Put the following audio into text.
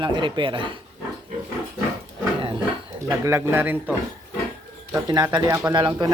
Lang i-repair. Ayan, laglag na rin to. So tinatalian ko na lang to.